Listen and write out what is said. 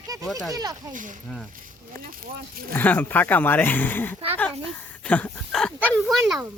Kilo ખાઈ જાય. હા. ફાકા મારે. ફાકા નહીં. તમે ફોન લાવો.